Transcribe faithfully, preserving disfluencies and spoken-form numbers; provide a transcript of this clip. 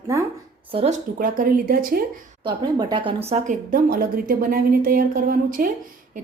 ના સરસ ટુકડા કરી લીધા છે. તો આપણે બટાકાનું શાક એકદમ અલગ રીતે બનાવીને તૈયાર કરવાનું છે.